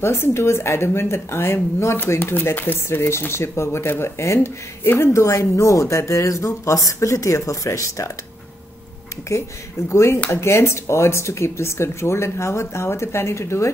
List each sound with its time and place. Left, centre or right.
0.0 s a woman's voice: left
9.3 s a woman's voice: left